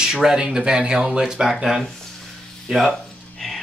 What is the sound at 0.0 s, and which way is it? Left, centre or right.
Speech, centre.